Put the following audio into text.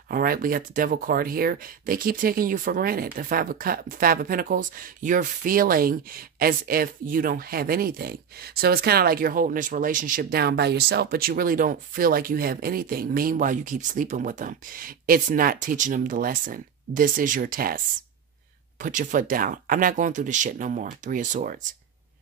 All right, we got the Devil card here. They keep taking you for granted. The Five of Pentacles, you're feeling as if you don't have anything. So it's kind of like you're holding this relationship down by yourself, but you really don't feel like you have anything. Meanwhile, you keep sleeping with them. It's not teaching them the lesson. This is your test. Put your foot down. I'm not going through this shit no more. Three of Swords.